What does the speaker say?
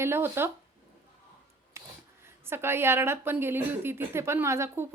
होतं. सकाळी यार्डात पण गेलेली होती, तिथे पण माझा खूप.